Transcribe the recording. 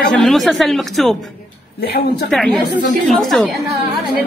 المسلسل المكتوب اللي حاول المكتوب.